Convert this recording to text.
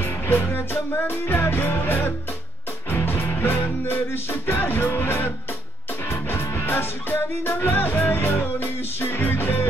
僕が邪魔になるようなマンネリしたような明日にならないようにして。